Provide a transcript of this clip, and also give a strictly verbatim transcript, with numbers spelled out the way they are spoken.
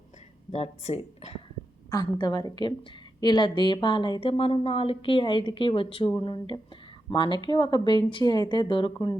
That's it, అంతవరకే. ఇలా దీపాలు అయితే మనం నాలుగుకి ఐదుకి వచ్చి ఉంటే మనకి ఒక బెంచి అయితే దొరుకుండే.